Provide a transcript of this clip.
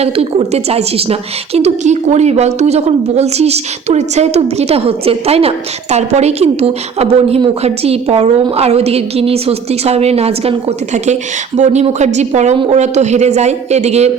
তুই করতে চাইছিস না, কিন্তু কি করবি বল, তুই যখন বলছিস তোর ইচ্ছায় তো বিয়েটা হচ্ছে, তাই না? তারপরেই কিন্তু বহ্নি মুখার্জি, পরম আর ওইদিকে গিনি, স্বস্তিক সবাই মিলে নাচ গান করতে থাকে। বহ্নি মুখার্জি, পরম ওরা তো হেরে যায়। এদিকে।